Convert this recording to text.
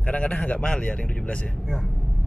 Kadang-kadang agak mahal ya ring 17 ya. Ya.